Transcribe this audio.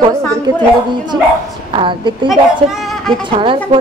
পরে ওদেরকে ছেড়ে দিয়েছি। আর দেখতেই পাচ্ছেন যে ছাড়ার পর।